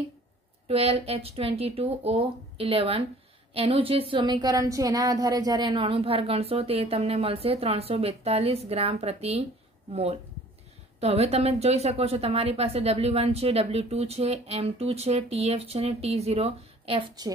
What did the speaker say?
12H22O11, એનું જે સમીકરણ છે એના આધારે જ્યારે એનો અણુભાર ગણશો તે તમને મળશે 342 ગ્રામ પ્રતિ મોલ. તો હવે તમે જોઈ શકો છો, તમારી પાસે W1 છે, W2 છે, M2 છે, TF છે અને T0F છે.